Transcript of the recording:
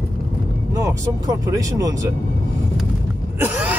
No, some corporation owns it.